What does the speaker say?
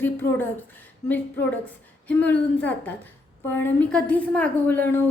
Products, milk products हे मिळून जातात, पण मी कधीच मागवलं नव्हतं.